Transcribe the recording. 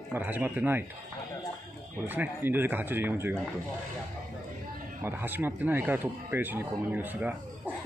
まだ始まってないと。そうですね。インド時間8時44分。まだ始まってないから、トップページにこのニュースが。